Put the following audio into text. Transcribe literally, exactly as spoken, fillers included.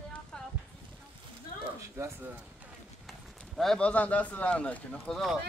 باش دست در. ای بازم دست در نکنه خدا.